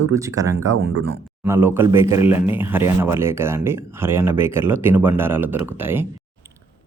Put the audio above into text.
రుచికరంగా ఉండును. మన లోకల్ బేకరీలన్నీ హర్యానా వాళ్ళే కదండి. హర్యానా బేకరీలో తినుబండారాలు దొరుకుతాయి.